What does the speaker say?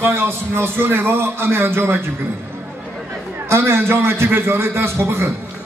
Asimilasyonê ve em ê encamekî bigirin. Em ê encamekî vê carê dest xwe bixin.